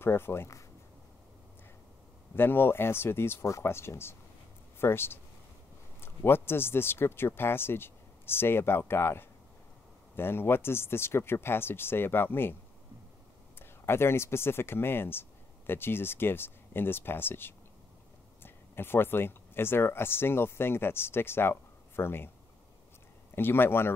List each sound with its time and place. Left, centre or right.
0.0 s speech: left
2.3 s speech: left
13.6 s speech: left
23.3 s speech: left